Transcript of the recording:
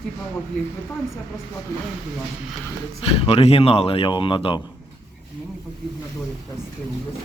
Типа от є квитанція про сплату, я вам поясню, що перед цим Оригінали я вам надав. Мені потрібна довідка з ТУ.